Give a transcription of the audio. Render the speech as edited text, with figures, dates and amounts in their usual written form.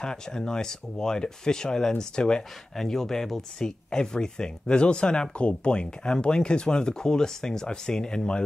Attach a nice wide fisheye lens to it and you'll be able to see everything. There's also an app called Boinc, and Boinc is one of the coolest things I've seen in my